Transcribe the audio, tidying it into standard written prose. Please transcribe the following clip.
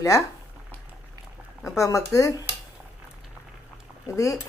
അപ്പം നമുക്ക് ഇത്.